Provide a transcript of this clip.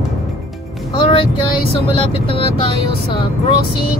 Alright guys, so malapit na nga tayo sa crossing.